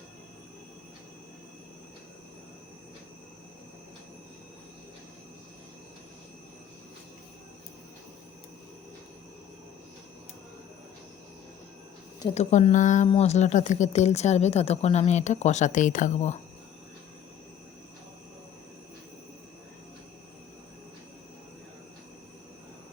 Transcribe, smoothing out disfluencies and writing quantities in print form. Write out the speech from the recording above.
যতক্ষণ না মশলাটা থেকে তেল ছাড়বে ততক্ষণ আমি এটা কষাতেই থাকবো।